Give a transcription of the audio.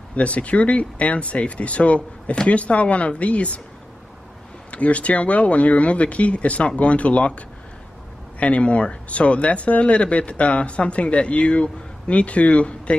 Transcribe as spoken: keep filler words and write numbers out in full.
The security and safety. So if you install one of these, your steering wheel, when you remove the key, it's not going to lock anymore. So that's a little bit uh, something that you need to take.